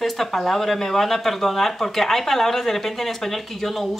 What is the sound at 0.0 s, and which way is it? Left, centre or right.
Speech, centre.